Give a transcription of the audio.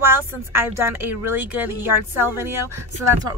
While since I've done a really good yard sale video, so that's what